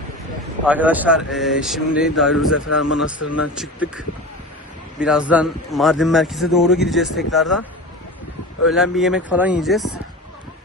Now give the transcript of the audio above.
Arkadaşlar şimdi Deyrulzafaran Manastırı'ndan çıktık. Birazdan Mardin merkeze doğru gideceğiz tekrardan. Öğlen bir yemek falan yiyeceğiz.